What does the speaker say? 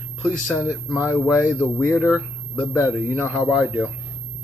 Please send it my way. The weirder, the better. You know how I do.